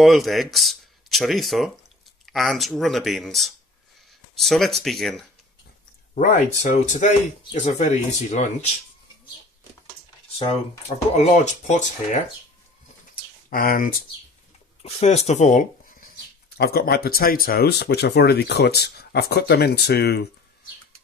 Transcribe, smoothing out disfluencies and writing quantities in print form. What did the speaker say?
Boiled eggs, chorizo and runner beans. So let's begin. Right, so today is a very easy lunch. So I've got a large pot here, and first of all I've got my potatoes, which I've already cut. I've cut them into